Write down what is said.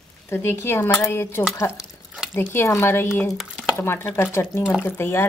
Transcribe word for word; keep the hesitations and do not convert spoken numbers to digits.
तो देखिए हमारा ये चोखा, देखिए हमारा ये टमाटर का चटनी बनके तैयार।